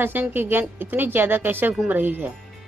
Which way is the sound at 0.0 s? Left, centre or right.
Right.